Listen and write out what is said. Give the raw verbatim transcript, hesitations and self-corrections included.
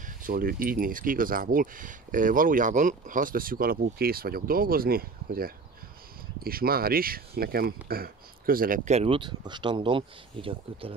Szóval ő így néz ki igazából. Valójában, ha azt vesszük alapul, kész vagyok dolgozni, ugye, és már is nekem közelebb került a standom, így a kötelező.